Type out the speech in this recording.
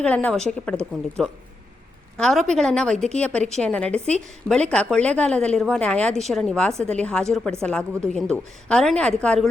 ವಶಕ್ಕೆ ಪಡೆದುಕೊಂಡಿದ್ರು. ಆರೋಪಿಗಳನ್ನು ವೈದ್ಯಕೀಯ ಪರೀಕ್ಷೆಯನ್ನು ನಡೆಸಿ ಬಳಿಕ ಕೊಳ್ಳೇಗಾಲದಲ್ಲಿರುವ ನ್ಯಾಯಾಧೀಶರ ನಿವಾಸದಲ್ಲಿ ಹಾಜರುಪಡಿಸಲಾಗುವುದು ಎಂದು ಅರಣ್ಯ ಅಧಿಕಾರಿಗಳು.